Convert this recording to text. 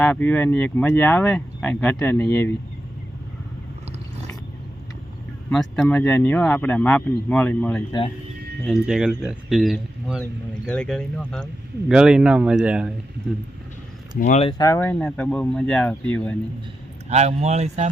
ચા પીવાની એક મજા આવે, કાંઈ ઘટે નહીં એવી મસ્ત મજાની હો. આપણે માપની મોળી મોળી ચા એમ કે કલ્પેશ. મોળી મોળી, ગળી ગળી નો ભાવે. ગળી ન મજા આવે, મોળી ચા હોય ને તો બહુ મજા આવે પીવાની. હા, મોળી ચા.